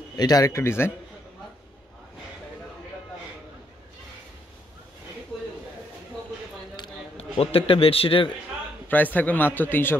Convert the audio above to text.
এটা আরেকটা ডিজাইন। প্রত্যেকটা বেডশিটের প্রাইস থাকবে মাত্র 300।